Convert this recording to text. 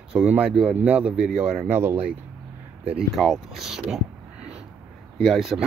So we might do another video at another lake that he called the swamp. You guys said,